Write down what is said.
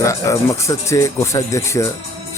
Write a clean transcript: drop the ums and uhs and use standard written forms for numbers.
मकसदचे कोषाध्यक्ष.